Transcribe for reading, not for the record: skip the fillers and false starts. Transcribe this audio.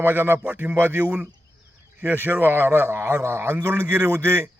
समाजांना पाठिंबा देऊन हे सर्व आंदोलन केले होते.